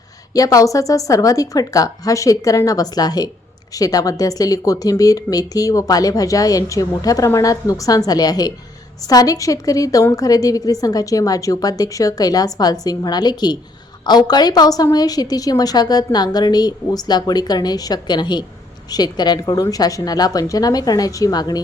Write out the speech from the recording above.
या पावसाचा सर्वाधिक फटका हा शेतकऱ्यांना बसला आहे. शेतामध्ये असलेली कोथिंबीर, मेथी व पालेभाज्या यांचे मोठ्या प्रमाणात नुकसान झाले आहे. स्थानिक शेतकरी दौंड खरेदी विक्री संघाचे माजी उपाध्यक्ष कैलास भालसिंग म्हणाले की, अवकाळी पावसामुळे शेतीची मशागत, नांगरणी, ऊस लागवडी करणे शक्य नाही. शेतकऱ्यांकडून शासनाला पंचनामे करण्याची मागणी.